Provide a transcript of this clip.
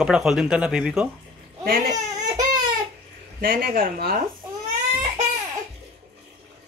कपडा खोलिदिउँ त ल बेबीको। नै नै गरौँ।